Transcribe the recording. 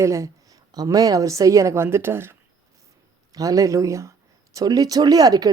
அம்மே அவர் செய்ய எனக்கு வந்துட்டார். ஹல்லேலூயா. சொல்லி சொல்லி அறிக்கை.